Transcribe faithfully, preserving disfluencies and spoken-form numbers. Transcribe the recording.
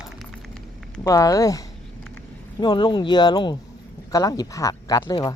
บ้าเอ้ย โยนลงเหยื่อลงกำลังจิผากกัดเลยวะ